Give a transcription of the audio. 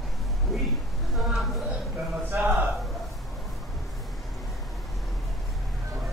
Ui, t'ha ammazzato.